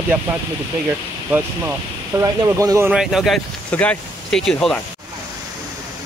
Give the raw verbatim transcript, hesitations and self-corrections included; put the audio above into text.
They have plans to make it bigger, but small. So right now we're going to go in right now, guys. So guys, stay tuned. Hold on.